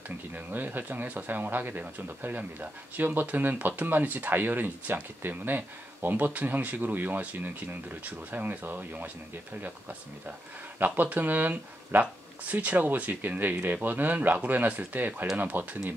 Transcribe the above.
같은 기능을 설정해서 사용을 하게 되면 좀 더 편리합니다. C1 버튼은 버튼만 있지 다이얼은 있지 않기 때문에 one button 형식으로 이용할 수 있는 기능들을 주로 사용해서 이용하시는 게 편리할 것 같습니다. Lock 버튼은 lock 스위치라고 볼 수 있겠는데 이 레버는 lock으로 해놨을 때 관련한 버튼이